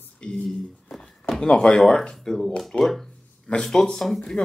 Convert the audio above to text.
e em Nova York pelo autor, mas todos são incrivelmente